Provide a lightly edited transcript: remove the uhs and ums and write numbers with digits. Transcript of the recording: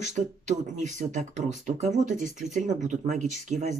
Что тут не все так просто. У кого-то действительно будут магические воздействия.